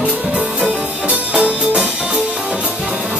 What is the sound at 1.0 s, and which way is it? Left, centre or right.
Music, right.